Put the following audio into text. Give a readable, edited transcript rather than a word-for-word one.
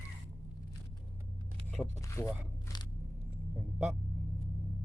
ครบทุกตัว หมุนปั๊บ